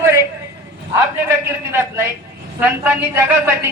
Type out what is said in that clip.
आहे. आपले का कीर्ती जात नाही? संतांनी जगासाठी.